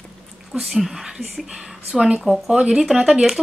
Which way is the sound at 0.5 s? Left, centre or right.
Centre.